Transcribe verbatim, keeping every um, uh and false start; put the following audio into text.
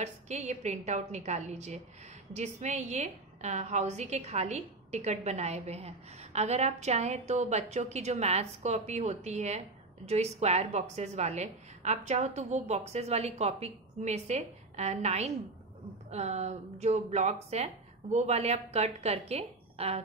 के ये print out निकाल लीजिए, जिसमें ये हाउजी के खाली टिकट बनाए हुए हैं। अगर आप चाहें तो बच्चों की जो मैथ्स कॉपी होती है, जो स्क्वायर बॉक्सेस वाले, आप चाहो तो वो बॉक्सेस वाली कॉपी में से नाइन जो ब्लॉक्स हैं वो वाले आप कट करके।